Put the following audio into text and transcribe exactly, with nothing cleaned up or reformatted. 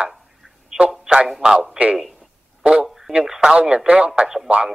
ឈប់ចាញ់បោកគេ ព្រោះយើងខ្សោយមែនទេបច្ចុប្បន្ន។